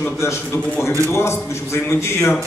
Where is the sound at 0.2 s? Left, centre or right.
Left.